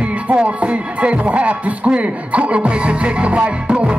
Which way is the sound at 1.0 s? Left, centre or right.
Right.